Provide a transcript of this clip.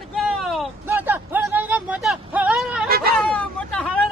મોટા. મોટા.